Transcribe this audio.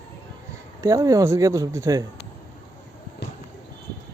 Tilapia মাছের কি এত শক্তি থাকে?